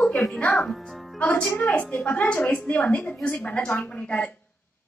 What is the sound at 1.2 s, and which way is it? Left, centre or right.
A woman's voice, left.